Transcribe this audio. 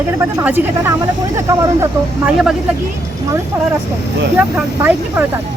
मार्केटमध्ये भाजी घेताना आम्हाला कोणी धक्का मारून जातो, मागे बघितलं की माणूस फरार असतो किंवा बाईकने पळतात.